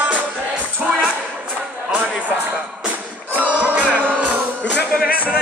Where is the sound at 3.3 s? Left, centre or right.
Right.